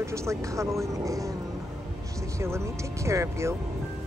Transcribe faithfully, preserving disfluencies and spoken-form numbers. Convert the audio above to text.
They're just like cuddling in. She's like, here, let me take care of you.